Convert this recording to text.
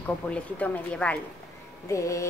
Pueblecito medieval de